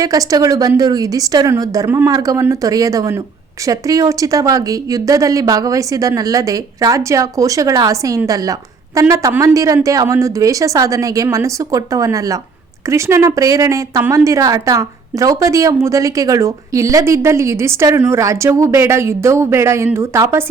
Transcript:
ಕಷ್ಟಗಳು ಬಂದರೂ ಯುಧಿಷ್ಠಿರನು ಧರ್ಮಮಾರ್ಗವನ್ನು ತೊರೆಯದವನು. ಕ್ಷತ್ರಿಯೋಚಿತವಾಗಿ ಯುದ್ಧದಲ್ಲಿ ಭಾಗವಹಿಸಿದನಲ್ಲದೆ ರಾಜ್ಯ ಕೋಶಗಳ ಆಸೆಯಿಂದಲ್ಲ. ತನ್ನ ತಮ್ಮಂದಿರಂತೆ ಅವನು ದ್ವೇಷ ಸಾಧನೆಗೆ ಮನಸ್ಸು ಕೊಟ್ಟವನಲ್ಲ. ಕೃಷ್ಣನ ಪ್ರೇರಣೆ, ತಮ್ಮಂದಿರ ಹಠ, ದ್ರೌಪದಿಯ ಮೂದಲಿಕೆಗಳು ಇಲ್ಲದಿದ್ದಲ್ಲಿ ಯುಧಿಷ್ಠಿರನು ರಾಜ್ಯವೂ ಬೇಡ, ಯುದ್ಧವೂ ಬೇಡ ಎಂದು ತಾಪಸಿ.